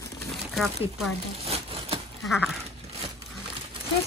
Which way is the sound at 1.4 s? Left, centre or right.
Right.